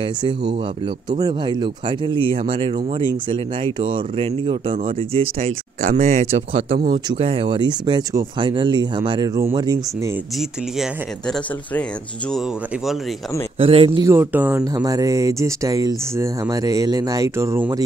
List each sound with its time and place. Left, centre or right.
1.2 s speech: centre
10.8 s speech: centre
13.6 s speech: right